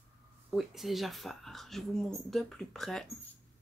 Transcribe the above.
Oui, c'est Jafar. Je vous montre de plus près.